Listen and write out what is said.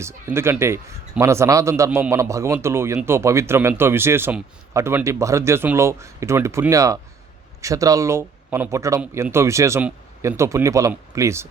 ఎందుకంటే మన సనాతన ధర్మం, మన భగవంతులు ఎంతో పవిత్రం, ఎంతో విశేషం. అటువంటి భారతదేశంలో ఇటువంటి పుణ్య క్షేత్రాల్లో మనం పుట్టడం ఎంతో విశేషం, ఎంతో పుణ్యఫలం. ప్లీజ్.